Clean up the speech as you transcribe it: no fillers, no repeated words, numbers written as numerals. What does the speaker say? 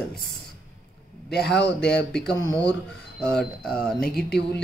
They have become more negatively.